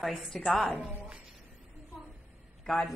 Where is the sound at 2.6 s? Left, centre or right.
Centre.